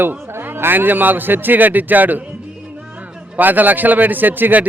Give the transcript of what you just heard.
ఆయన మాకు చర్చి కట్టించాడు. 10 లక్షలు పెట్టి చర్చి కట్టి.